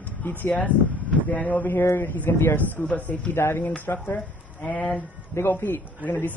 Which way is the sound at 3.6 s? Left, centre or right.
Left.